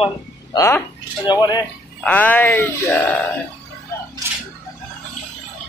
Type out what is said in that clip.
Ah? Ai, ya.